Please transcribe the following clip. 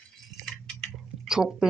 Çok.